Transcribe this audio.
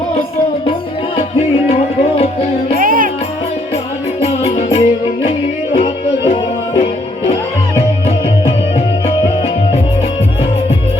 તો દુનિયાથી નોખો કહેવાય, દ્વારિકાના દેવની વાત.